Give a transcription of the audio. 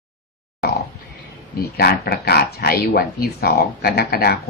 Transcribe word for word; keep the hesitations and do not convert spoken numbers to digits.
สอง มีการประกาศใช้วันที่ สอง กรกฎาค